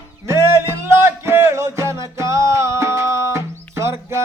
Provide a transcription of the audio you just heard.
ಮೇಲಿಲ್ಲ ಕೇಳೋ ಜನಕ. ಸ್ವರ್ಗ.